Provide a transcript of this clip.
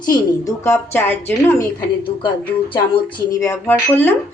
চিনি। 2 কাপ চায়ের জন্য আমি এখানে 2 চামচ চিনি ব্যবহার করলাম।